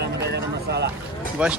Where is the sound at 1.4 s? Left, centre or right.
Centre.